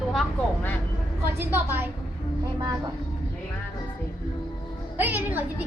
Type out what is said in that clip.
ดูฮ่องกงอ่ะ ขอชิ้นต่อไป ให้มาก่อน ไม่มากเลยสิ เฮ้ยอันนี้ขอชิ้นสี